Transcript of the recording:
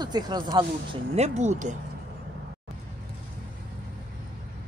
Цих розгалуджень не буде.